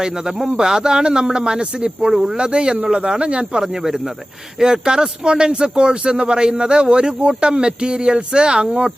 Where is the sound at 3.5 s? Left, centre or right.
Centre.